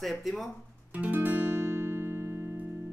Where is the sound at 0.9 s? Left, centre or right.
Right.